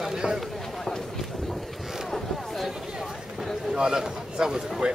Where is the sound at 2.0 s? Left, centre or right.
Centre.